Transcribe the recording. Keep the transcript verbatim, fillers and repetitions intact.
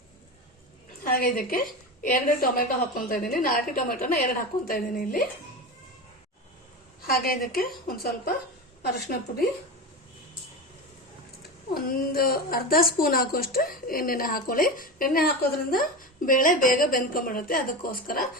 ಹಾಗೆ ಇದಕ್ಕೆ ಎರಡು ಟೊಮೆಟೊ ಹಾಕ್ಕೊತಾ ಇದ್ದೀನಿ. ನಾಟಿ ಟೊಮೆಟೊನ ಎರಡು ಹಾಕ್ಕೊತಾ ಇದ್ದೀನಿ ಇಲ್ಲಿ. ಹಾಗೆ ಇದಕ್ಕೆ ಒಂದು ಸ್ವಲ್ಪ ಅರಶಿನ ಪುಡಿ, ಒಂದು ಅರ್ಧ ಸ್ಪೂನ್ ಹಾಕುವಷ್ಟು ಎಣ್ಣೆನ ಹಾಕೊಳ್ಳಿ. ಎಣ್ಣೆ ಹಾಕೋದ್ರಿಂದ ಬೇಳೆ ಬೇಗ ಬೆಂದ್ಕೊಂಡ್ಬಿಡುತ್ತೆ, ಅದಕ್ಕೋಸ್ಕರ.